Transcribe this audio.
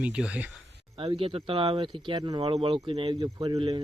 ગયો છે. આવી ગયા તો તળાવેથી ક્યારનું વાળું બાળું કરીને આવી ગયો ફોર વ્હીલર.